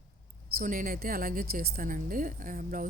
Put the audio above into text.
So నేనైతే అలాగే చేస్తానండి. బ్లౌజ్.